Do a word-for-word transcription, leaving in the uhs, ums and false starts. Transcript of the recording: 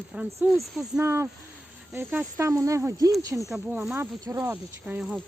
Французьку знав. Якась там у нього дівчинка була, мабуть, родичка його.